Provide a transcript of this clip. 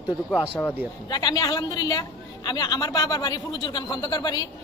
কতটুকু আশাবাদী আপনি? যাক, আমি আলহামদুলিল্লাহ, আমি আমার বাবার বাড়ি ফুলুজুর খান খন্দকার বাড়ি।